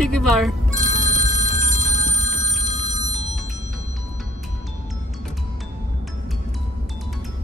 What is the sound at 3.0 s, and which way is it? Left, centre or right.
Music, left.